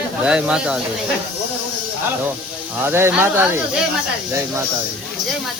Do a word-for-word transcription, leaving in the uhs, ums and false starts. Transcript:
જય માતાજી. જો, હા, જય માતાજી. જય માતાજી. જય માતાજી. જય માતા.